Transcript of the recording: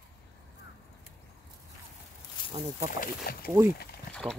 Ano pa. Uy!